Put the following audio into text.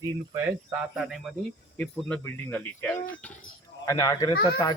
3 रुपये 7 आण्यामध्ये ही पूर्ण बिल्डिंग झाली त्यावेळी. आणि आग्र्याचा ताज.